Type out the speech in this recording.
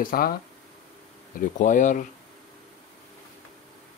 9 require.